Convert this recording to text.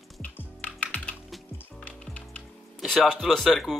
Když si dáš tuhle sérku